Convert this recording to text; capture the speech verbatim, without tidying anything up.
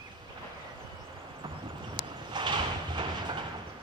(no speech)